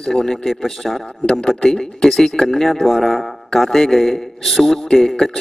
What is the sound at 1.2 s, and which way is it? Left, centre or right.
Speech, centre.